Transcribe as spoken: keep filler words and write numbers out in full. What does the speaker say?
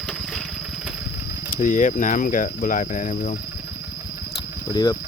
พอดีครับน้ำกับบุหลายไปไหนนะผู้ชม พอดีแบบ